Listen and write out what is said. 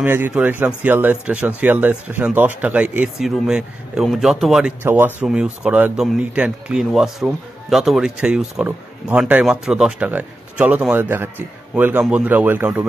আমি আজকে চলে এসেছিলাম শিয়ালদা স্টেশন। শিয়ালদা স্টেশন 10 টাকায় এসি রুমে এবং যতবার ইচ্ছা ওয়াশরুম ইউজ করো, একদম neat and clean washroom, যতবার ইচ্ছা ইউজ করো, ঘন্টায় মাত্র 10 টাকায়। চলো তোমাদের দেখাচ্ছি। Welcome বন্ধুরা, welcome to.